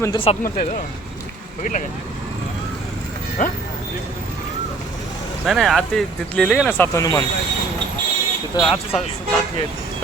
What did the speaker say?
मंदिर सात मूर्ती आहेत हो. बघितलं काय? हां, नाही नाही, आत ते तिथं लिहिले ना सात हनुमान, तिथं आत सात हे आहेत.